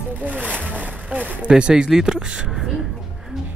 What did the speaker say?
¿De 6 litros? Sí.